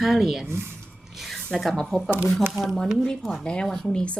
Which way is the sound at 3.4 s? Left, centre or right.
Left.